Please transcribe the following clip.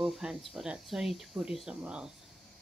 Both hands for that, so I need to put it somewhere else.